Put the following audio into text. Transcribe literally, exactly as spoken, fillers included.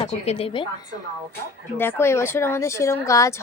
ঠাকুরকে দেবে। দেখো এবছর আমাদের সেরকম গাছ।